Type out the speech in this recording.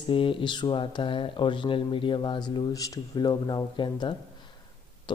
ये इशू आता है original media was lost vlog now के अंदर। तो।